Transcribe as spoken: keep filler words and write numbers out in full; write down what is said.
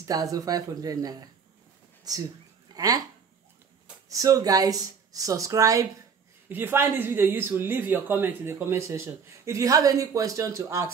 Thousand five hundred naira two. Eh? So guys, subscribe. If you find this video useful, leave your comment in the comment section. If you have any question to ask.